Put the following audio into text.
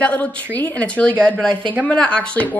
That little treat, and it's really good, but I think I'm gonna actually